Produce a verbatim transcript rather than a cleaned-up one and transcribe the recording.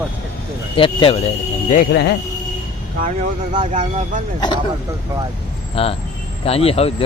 इतने बड़े रहे, देख रहे हैं। कानी हो तो जानवर बंद बाबर तो। हाँ, कांजी हो।